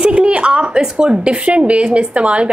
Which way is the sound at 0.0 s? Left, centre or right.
Right.